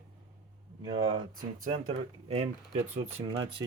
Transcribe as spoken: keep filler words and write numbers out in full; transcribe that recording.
Цинкцентр М п'ятсот сімнадцять.